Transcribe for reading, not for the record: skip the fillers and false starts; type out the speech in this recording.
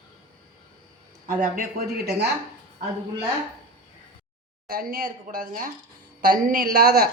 அது அப்படியே கொதிக்கிட்டேங்க. அதுக்குள்ளே தண்ணியாக இருக்கக்கூடாதுங்க. தண்ணி இல்லாத.